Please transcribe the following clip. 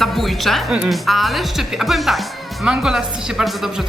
Zabójcze, ale szczypie. A powiem tak, mango lassi się bardzo dobrze.